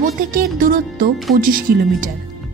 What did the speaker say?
থেকে এর দূরত্ব 25 কিলোমিটার।